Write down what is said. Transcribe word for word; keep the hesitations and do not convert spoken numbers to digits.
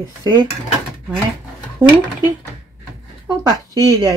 Conhecer, né? Curte, compartilha.